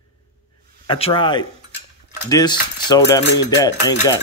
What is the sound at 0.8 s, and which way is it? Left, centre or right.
Speech, centre.